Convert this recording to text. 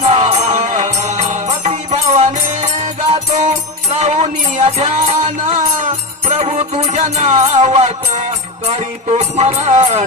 भक्ती भावाने गातो लावून ध्यान, प्रभू तुझ्या नावात करीतो स्मरण.